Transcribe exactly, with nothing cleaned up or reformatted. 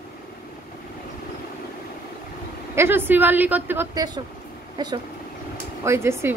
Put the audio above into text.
এসো শ্রীবাল্লি করতে করতে এসো এসো, ওই যে শ্রী।